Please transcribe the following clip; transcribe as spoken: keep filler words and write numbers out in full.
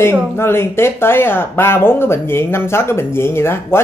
Nó liên tiếp tới ba bốn cái bệnh viện, năm sáu cái bệnh viện gì đó. Quá.